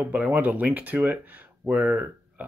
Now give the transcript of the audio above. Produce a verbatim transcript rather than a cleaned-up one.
But I wanted to link to it where